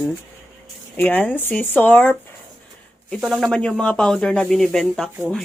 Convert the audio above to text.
Ayan, si Sorp. Ito lang naman yung mga powder na binibenta ko.